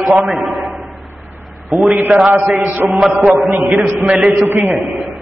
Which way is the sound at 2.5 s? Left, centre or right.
Right.